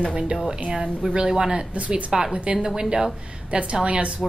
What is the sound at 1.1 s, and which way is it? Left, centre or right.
A woman's voice, right.